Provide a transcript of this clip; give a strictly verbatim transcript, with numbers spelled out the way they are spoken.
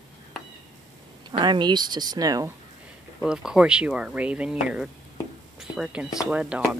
I'm used to snow. Well, of course you are, Raven. You're a frickin' sled dog.